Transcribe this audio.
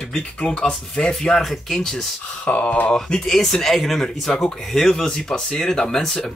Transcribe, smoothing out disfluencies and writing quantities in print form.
Publiek klonk als vijfjarige kindjes. Oh. Niet eens zijn eigen nummer. Iets wat ik ook heel veel zie passeren, dat mensen een